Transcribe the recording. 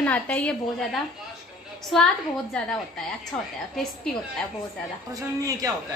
बनाता है ये बहुत ज़्यादा स्वाद बहुत ज़्यादा होता है, अच्छा होता है, टेस्टी होता है बहुत ज़्यादा। पसंद नहीं है क्या होता है?